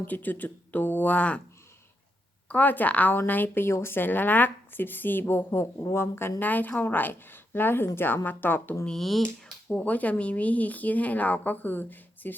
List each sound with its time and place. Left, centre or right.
0.0 s a woman's voice: left
2.5 s a woman's voice: left
8.9 s speech: centre
9.6 s a woman's voice: centre